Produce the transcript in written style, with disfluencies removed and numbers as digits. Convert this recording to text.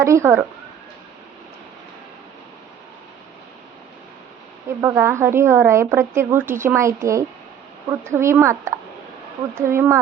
हरिहर. हे बघा, हरिहर आहे. प्रत्येक गोष्टीची माहिती आहे. पृथ्वी माता, पृथ्वी.